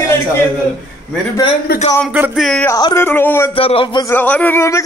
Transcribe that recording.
मेरी बहन भी काम करती है यार। रो मत यार, वापस अरे रोने।